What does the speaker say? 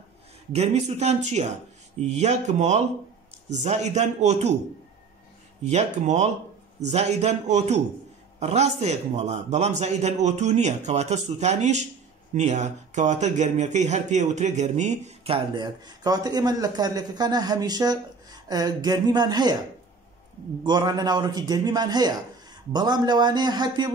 گەرمی سووتان چییە؟ یەک مۆڵ زائیدەن O2، یەک مۆڵ زائیدەن O2. ڕاستە یەک مۆڵە، بەڵام زائیدەن O2 نییە، کەواتە سووتانیش نییە، کەواتە گەرمیەکەی هەر پێ وترێ گەرمی کارلێک. کەواتە ئێمە لە کارلێکەکانە هەمیشە گەرمیمان هەیە، گۆڕان لە ناوەڕۆکی گەرمیمان هەیە، بەڵام لەوانەیە هەر پێ.